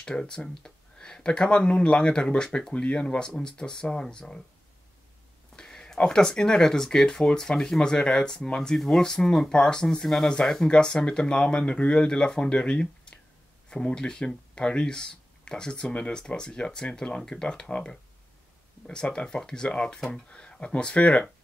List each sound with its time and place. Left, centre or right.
0.0 s speech: centre
5.6 s speech: centre